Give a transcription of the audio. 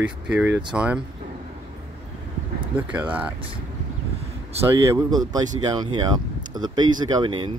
Brief period of time. Look at that. So yeah, we've got the basically going on here. The bees are going in.